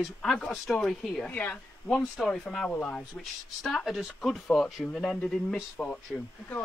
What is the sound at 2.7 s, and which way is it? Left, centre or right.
Speech, left.